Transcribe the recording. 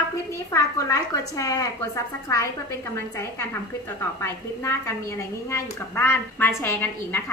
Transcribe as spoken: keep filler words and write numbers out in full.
คลิปนี้ฝากกดไลค์กดแชร์กด subscribe เพื่อเป็นกำลังใจให้การทำคลิปต่อๆไปคลิปหน้ากันมีอะไรง่ายๆอยู่กับบ้านมาแชร์กันอีกนะคะ